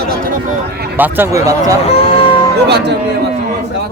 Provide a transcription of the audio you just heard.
বাচ্চা কই বাচ্চা? ও বাচ্চা।